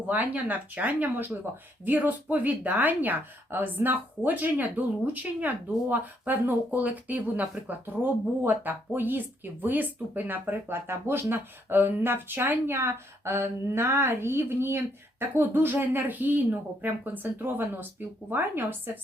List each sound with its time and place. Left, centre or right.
0.1 s speech: right